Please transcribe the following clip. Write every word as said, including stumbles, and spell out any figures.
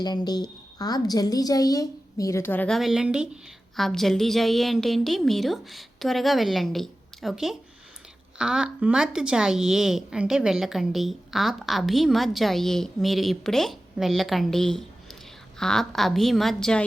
వెళ్ళండి. ఆప్ జల్దీ జాయియే, మీరు త్వరగా వెళ్ళండి. ఆప్ జల్దీ జాయియే అంటే ఏంటి? మీరు త్వరగా వెళ్ళండి. ఓకే. ఆ మత్ జాయియే అంటే వెళ్ళకండి. ఆప్ అభి మత్ జాయియే, మీరు ఇప్పుడే వెళ్ళకండి. ఆప్ అభి మత్ జాయియే.